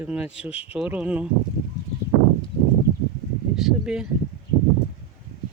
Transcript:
На цю сторону. І собі.